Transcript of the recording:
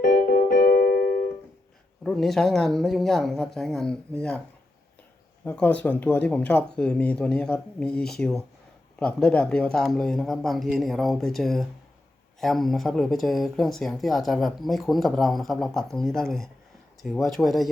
รุ่นนี้ใช้งานไม่ยุ่งยากนะครับ ใช้งานไม่ยาก แล้วก็ส่วนตัวที่ผมชอบคือมีตัวนี้ครับ มี EQ ปรับได้แบบเรียลไทม์เลยนะครับ บางทีเนี่ยเราไปเจอ แอมป์นะครับ หรือไปเจอเครื่องเสียงที่อาจจะแบบไม่คุ้นกับเรานะครับ เราปรับตรงนี้ได้เลย ถือว่าช่วยได้เยอะ